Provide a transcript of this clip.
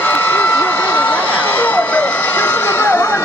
You're really loud.